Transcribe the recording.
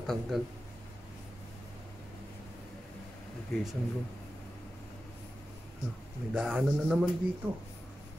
Tanggal. Vacation room. May daanan na naman dito.